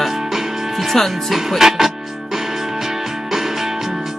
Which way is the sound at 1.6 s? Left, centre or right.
Centre.